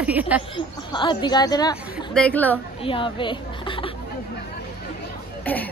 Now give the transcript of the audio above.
हाथ दिखा देना, देख लो यहाँ पे।